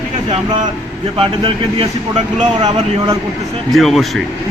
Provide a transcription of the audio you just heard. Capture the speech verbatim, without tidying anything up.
ঠিক আছে, আমরা যে পার্টিদেরকে দিয়েছি প্রোডাক্টগুলো, ওরা আবার রিঅর্ডার করতেছে। জি, অবশ্যই।